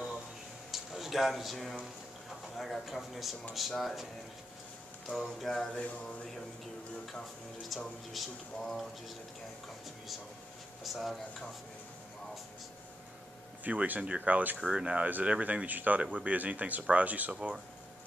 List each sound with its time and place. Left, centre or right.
0.7 s a sound: centre
2.5 s a man's voice: centre
7.7 s a man's voice: centre
10.8 s speech: centre
13.7 s speech: right